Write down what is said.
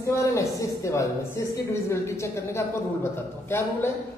के बारे में, 6 के बारे में। 6 की डिविजिबिलिटी चेक करने का आपको रूल बताता हूँ। क्या रूल है?